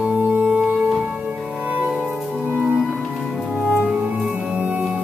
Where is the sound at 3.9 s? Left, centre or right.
Right.